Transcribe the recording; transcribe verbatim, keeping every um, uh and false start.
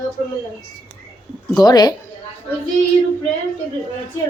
ঘরে। ওই যে এর উপরে টেবিল চেয়ার।